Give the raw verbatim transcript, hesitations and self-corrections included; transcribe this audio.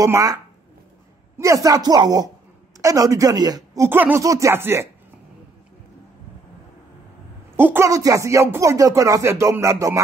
Dɔmaa ne yɛsa ato awɔ ɛna wode dwaneɛ. Wokura no nso te aseɛ, wokura no te ase. Yɛmpo ɔdwa kɔ na sɛ dɔm na dɔma.